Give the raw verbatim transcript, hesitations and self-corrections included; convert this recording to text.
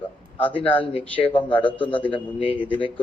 അതിനാൽ നിക്ഷേപം നടത്തുന്നതിന് മുന്നേ ഇതിനെക്കുറിച്ച്.